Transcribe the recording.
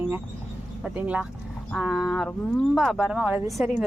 பார்த்தீங்களா, ரொம்ப அபாரமாக வளருது. சரி, இந்த